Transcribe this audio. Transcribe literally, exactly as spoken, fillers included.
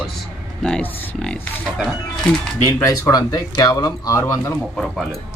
Nice nice ఓకేనా? దీని price కూడా అంతే, కేవలం ఆరు వందల ముప్పై రూపాయలు.